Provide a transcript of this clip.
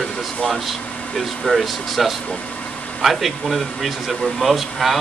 That this launch is very successful. I think one of the reasons that we're most proud